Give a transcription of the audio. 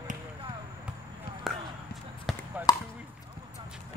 By 2 weeks.